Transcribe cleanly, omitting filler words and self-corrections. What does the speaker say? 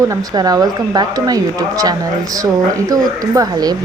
ನಮಸ್ಕಾರ, welcome back to my YouTube channel. So ಇದು ತುಂಬ ಹಳೆ.